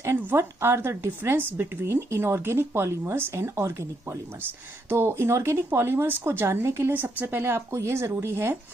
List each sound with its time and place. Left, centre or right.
0.3 s a woman's voice: right